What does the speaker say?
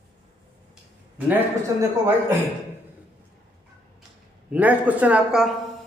Next question देखो भाई, next question आपका।